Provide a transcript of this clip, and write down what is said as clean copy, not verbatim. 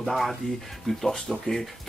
Dadi, piuttosto che